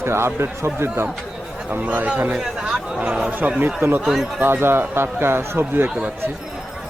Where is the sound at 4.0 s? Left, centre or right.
Centre.